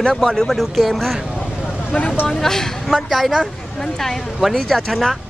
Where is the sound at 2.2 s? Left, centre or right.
Centre.